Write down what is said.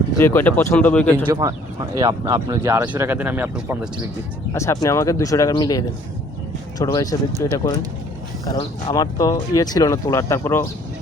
যে কয়টা পছন্দ হবে ওই কয়টা। 300, আপনি যে 250 টাকা দেন, আমি আপনাকে 50 টাকা দিচ্ছি। আচ্ছা, আপনি আমাকে 200 টাকা মিলিয়ে দেন, ছোটো ভাই হিসেবে একটু এটা করেন, কারণ আমার তো ইয়ে ছিল না তোলার, তারপরেও।